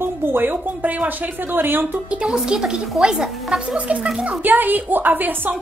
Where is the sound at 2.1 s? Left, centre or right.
Centre.